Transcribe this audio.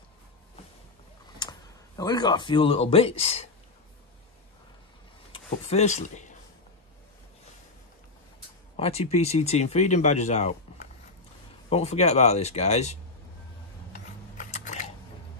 And we've got a few little bits. But firstly, YTPC Team Freedom badges out. Don't forget about this, guys.